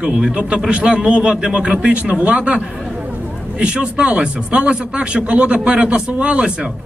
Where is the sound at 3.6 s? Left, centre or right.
Right.